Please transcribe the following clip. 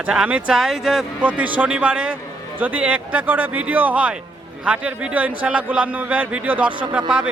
আচ্ছা, আমি চাই যে প্রতি শনিবারে যদি একটা করে ভিডিও হয়, হাটের ভিডিও, ইনশাল্লাহ গোলাম নবী ভাইয়ের ভিডিও দর্শকরা পাবে।